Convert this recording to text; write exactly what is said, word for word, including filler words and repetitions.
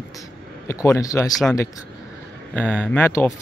According to the Icelandic uh, Met.